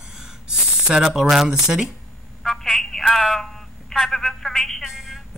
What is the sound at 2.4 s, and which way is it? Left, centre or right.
Telephone, centre.